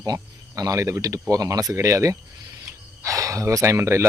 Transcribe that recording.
அதனால் இதை விட்டுட்டு போக மனசு கிடையாது. விவசாயம் பண்ணுற எல்லா.